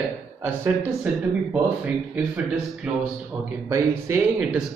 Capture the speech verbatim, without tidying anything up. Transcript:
A set is said to be perfect if it is closed. Okay, by saying it is